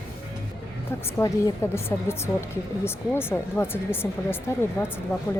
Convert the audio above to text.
Так, в складі є 50% віскози, 28 поліестеру і 22.